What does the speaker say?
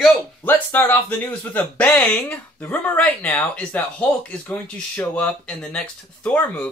Go! Let's start off the news with a bang! The rumor right now is that Hulk is going to show up in the next Thor movie.